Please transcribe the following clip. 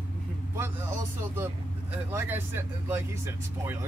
But also like I said, like he said, spoiler.